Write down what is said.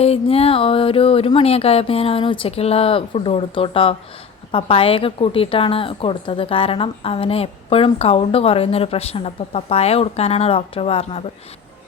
കഴിഞ്ഞ് ഒരു മണിയൊക്കെ ആയപ്പോൾ ഞാൻ അവന് ഉച്ചയ്ക്കുള്ള ഫുഡ് കൊടുത്തു കേട്ടോ. പപ്പായയൊക്കെ കൂട്ടിയിട്ടാണ് കൊടുത്തത്. കാരണം അവന് എപ്പോഴും കൗണ്ട് കുറയുന്നൊരു പ്രശ്നമുണ്ട്. അപ്പോൾ പപ്പായ കൊടുക്കാനാണ് ഡോക്ടർ പറഞ്ഞത്.